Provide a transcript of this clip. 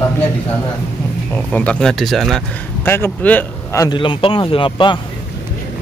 Kontaknya di sana. Oh, kontaknya di sana. Kayak ke Andi Lempeng lagi ngapa?